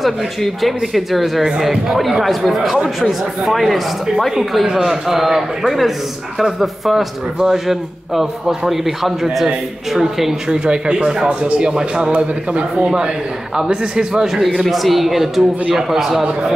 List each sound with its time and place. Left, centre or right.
0.6 s speech: centre
4.6 s a man's voice: centre
5.0 s a man's voice: centre
10.5 s a man's voice: right
14.2 s a man's voice: centre